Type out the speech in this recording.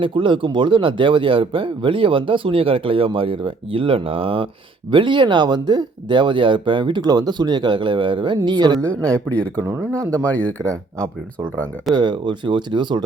எனக்குள்ளே இருக்கும்பொழுது நான் தேவதையாக இருப்பேன், வெளியே வந்தால் சூனியக்கார கிழவியாக மாறிடுவேன். இல்லைன்னா வெளியே நான் வந்து தேவதையாக இருப்பேன், வீட்டுக்குள்ளே வந்தால் சூனியக்கார கிழவியாக இருப்பேன். நீ சொல்லு நான் எப்படி இருக்கணும்னு, நான் அந்த மாதிரி இருக்கிறேன் அப்படின்னு சொல்கிறாங்க. ஒரு யோசிச்சுட்டு சொல்கிறாங்க.